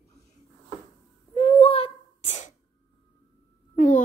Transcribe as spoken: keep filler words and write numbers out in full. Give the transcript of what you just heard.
What? What?